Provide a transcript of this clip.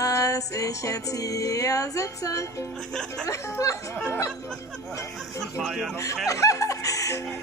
Dass ich jetzt hier sitze. Das war ja noch.